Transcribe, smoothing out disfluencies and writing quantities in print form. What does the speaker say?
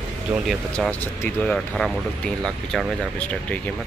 John Deere 5036 2018 model, 3,95,000 रुपये इस tractor की कीमत।